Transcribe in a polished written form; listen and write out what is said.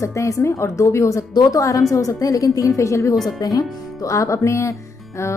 सकते हैं इसमें, और दो भी हो सकते, दो तो आराम से हो सकते हैं, लेकिन 3 फेशियल भी हो सकते हैं। तो आप अपने